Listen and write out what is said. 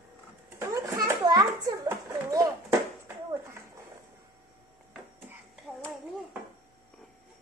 因为它躲在这里面，所以我打在外面。